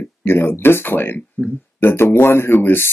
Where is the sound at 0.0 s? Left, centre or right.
Left.